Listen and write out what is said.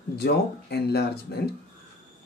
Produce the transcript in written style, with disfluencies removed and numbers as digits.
Job enlargement.